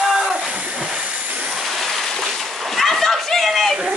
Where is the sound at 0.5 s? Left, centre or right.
Right.